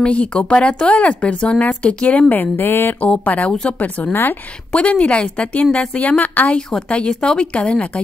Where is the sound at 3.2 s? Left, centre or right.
Left.